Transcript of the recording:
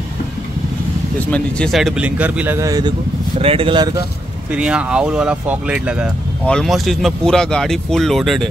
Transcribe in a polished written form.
इसमें नीचे side blinker भी लगा है, ये देखो रेड कलर का। फिर यहाँ आउल वाला फॉग लाइट लगा है। ऑलमोस्ट इसमें पूरा गाड़ी फुल लोडेड है।